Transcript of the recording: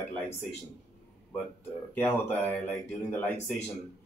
Live session. But क्या होता है, like during the live session.